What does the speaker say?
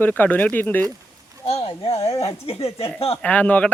ഒരു കടുവിനെ കിട്ടിയിട്ടുണ്ട്. നോക്കട്ടെ.